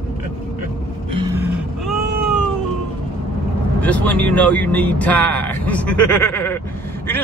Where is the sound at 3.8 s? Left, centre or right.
Centre.